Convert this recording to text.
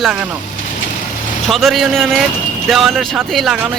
লাগানো, সদর ইউনিয়নের দেওয়ালের সাথেই লাগানো।